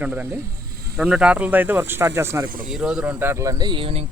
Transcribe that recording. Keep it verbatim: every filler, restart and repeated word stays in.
ఉంటుందండి. రెండు ట్రాక్టర్లతో అయితే వర్క్ స్టార్ట్ చేస్తున్నారు ఇప్పుడు. ఈ రోజు రెండు ట్రాక్టర్లు అండి. ఈవినింగ్.